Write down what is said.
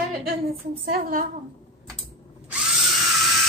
I haven't done this in so long.